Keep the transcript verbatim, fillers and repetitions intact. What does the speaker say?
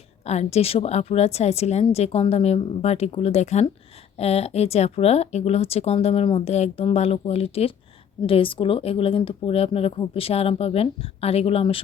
আর যেসব আপুরা চাইছিলেন যে কম দামে বাটিকগুলো দেখান, এই যে আপুরা, এগুলো হচ্ছে কম দামের মধ্যে একদম ভালো কোয়ালিটির ড্রেসগুলো। এগুলো কিন্তু পরে আপনারা খুব বেশি আরাম পাবেন। আর এগুলো আমি।